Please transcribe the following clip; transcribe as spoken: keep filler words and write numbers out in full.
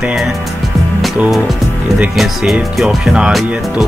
हैं। तो ये देखें सेव की ऑप्शन आ रही है। तो।